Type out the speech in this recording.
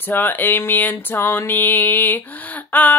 Amy and Tony.